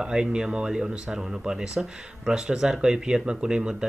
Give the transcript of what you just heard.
ऐन नियमावली अनुसार हुनुपर्नेछ। भ्रष्टाचार कैफियतमा कुनै मुद्दा।